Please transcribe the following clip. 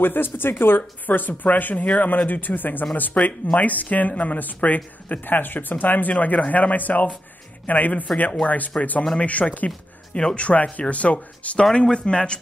With this particular first impression here, I'm gonna do two things. I'm gonna spray my skin and I'm gonna spray the test strip. Sometimes, you know, I get ahead of myself and I even forget where I sprayed. So I'm gonna make sure I keep, you know, track here. So starting with Match.